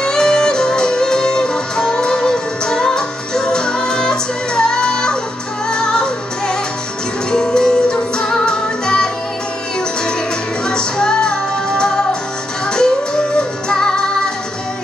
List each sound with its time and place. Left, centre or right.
0.0 s music: centre
10.6 s music: centre